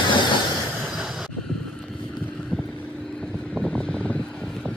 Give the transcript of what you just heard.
(no speech)